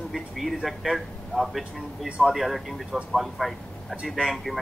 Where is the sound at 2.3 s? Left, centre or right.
Centre.